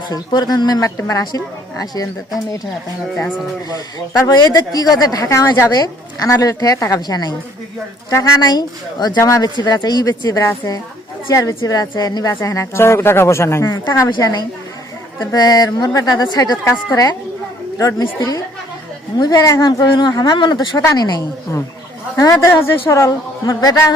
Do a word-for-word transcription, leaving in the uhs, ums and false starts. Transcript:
পরে তখন মেম্বার টেম্বার আসিল, আসি তখন এটা না তখন হচ্ছে আসে না। তারপর এই তো কি করছে, ঢাকা আমার যাবে আনালে টাকা পয়সা নাই, টাকা নাই, ও জামা বেচি বেড়াচ্ছে, ই বেচি বেড়াচ্ছে, চেয়ার বেচি বেড়াচ্ছে, নিবাচে না। টাকা পয়সা নাই। হুম, টাকা পয়সা নাই। তারপর মোর বেটা তো সাইডত কাজ করে, রোড মিস্ত্রি। মুই ফের এখন কইনু আমার মনে তো শতানি নাই, আমার তো হচ্ছে সরল মোর বেটা।